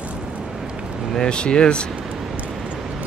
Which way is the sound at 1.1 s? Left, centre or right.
Centre.